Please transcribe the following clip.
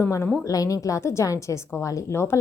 మనము lining cloth joint చేసుకోవాలి. లోపల.